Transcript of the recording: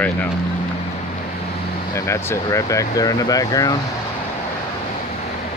Right now. And that's it right back there in the background.